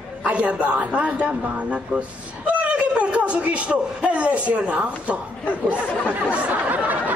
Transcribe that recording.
A dda banna. A dda banna, accussì. Ma non è che per caso chistu è lesionato? Accussì, accussì.